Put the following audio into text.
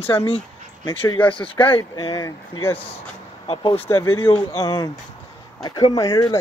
At me, make sure you guys subscribe, and you guys, I'll post that video. I cut my hair.